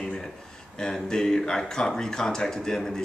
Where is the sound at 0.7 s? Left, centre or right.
Centre.